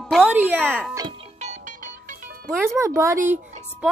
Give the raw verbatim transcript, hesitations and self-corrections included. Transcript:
Buddy at? Where's my buddy?